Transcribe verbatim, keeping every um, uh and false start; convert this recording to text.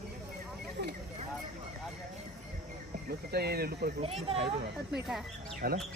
मैं सोचा ये लेलू पर बहुत मीठा है। है ना।